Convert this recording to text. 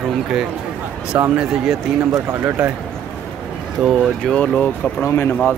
Room के सामने से ये 3 नंबर टॉयलेट है। तो जो लोग कपड़ों में नमाज़।